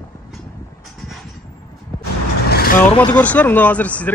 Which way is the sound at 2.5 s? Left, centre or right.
Left.